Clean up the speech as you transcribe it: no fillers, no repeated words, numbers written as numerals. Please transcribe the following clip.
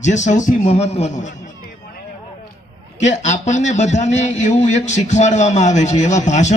જે સૌથી મહત્વનો છે કે આપણને બધાને એવું એક શીખવાડવામાં આવે છે, એવા ભાષણ.